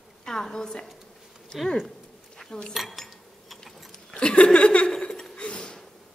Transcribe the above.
Ah, dat was it. Dat was it.